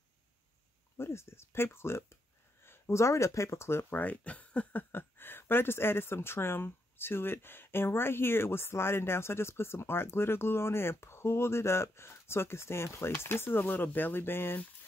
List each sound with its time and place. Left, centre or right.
0.9 s speech: left
4.0 s speech: left
4.9 s speech: left